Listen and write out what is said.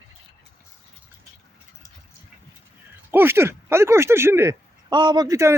Koştur. Hadi koştur şimdi. Aa bak bir tane.